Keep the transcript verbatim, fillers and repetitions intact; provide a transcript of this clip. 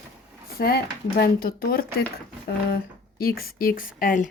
Це бенто-тортик X X L.